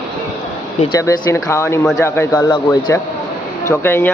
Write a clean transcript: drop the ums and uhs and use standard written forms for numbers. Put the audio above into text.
નીચે બેસીને ખાવાની મજા કંઈક અલગ હોય છે. જોકે અહીંયા.